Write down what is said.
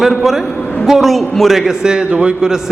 পরে গরু মরে গেছে, জবাই করেছে।